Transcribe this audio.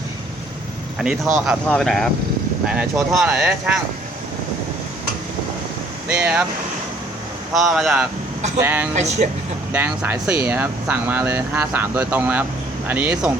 อันนี้ท่อเอาท่อไปไหนครับ ไหนไหนโชว์ท่อหน่อยดิช่าง นี่ครับ ท่อมาจากแดง ใครเขียน แดงสาย4นะครับ สั่งมาเลย53โดยตรงนะครับ อันนี้ส่ง